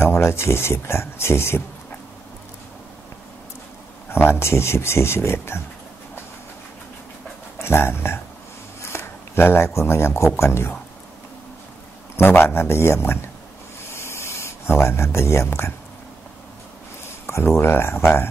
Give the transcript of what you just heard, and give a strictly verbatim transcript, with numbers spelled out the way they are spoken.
สองร้อยสี่สิบแล้วสี่สิบ ประมาณสี่สิบสี่สิบเอ็ด นานแล้ว หลายๆคนก็ยังคบกันอยู่ เมื่อวานนั้นไปเยี่ยมกัน เมื่อวานนั้นไปเยี่ยมกัน ก็รู้แล้วล่ะว่า